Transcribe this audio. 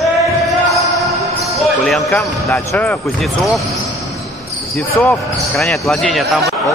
Куленко. Дальше Кузнецов. Кузнецов сохраняет владение там.